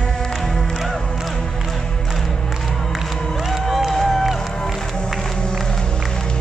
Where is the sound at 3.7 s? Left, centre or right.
Centre.